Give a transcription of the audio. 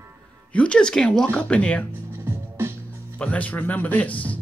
You just can't walk up in there. But let's remember this.